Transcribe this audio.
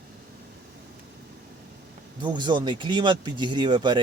Двохзонний клімат, підігріви.